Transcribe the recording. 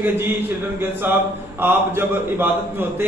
कि जी शेल्डन गिल साहब, आप जब इबादत में होते।